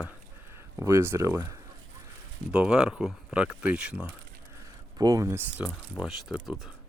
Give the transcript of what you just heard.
Визріли доверху практично повністю. Бачите, тут.